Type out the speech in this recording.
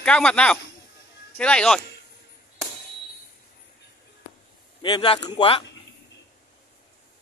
Cao mặt nào. Thế này rồi. Mềm ra cứng quá.